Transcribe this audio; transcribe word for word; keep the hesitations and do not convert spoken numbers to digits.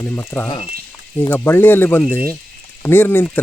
ನಿಮ್ಮ ಹತ್ರ ಈಗ ಬಳ್ಳಿಯಲ್ಲಿ ಬಂದು ನೀರು ನಿಂತರೆ.